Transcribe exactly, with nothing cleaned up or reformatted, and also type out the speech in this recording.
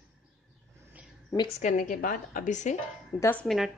Mix करने के बाद अब इसे दस मिनट।